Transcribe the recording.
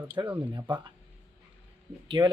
ಅಂತೇಳಿ ಒಂದು ನೆಪ ಕೇವಲ.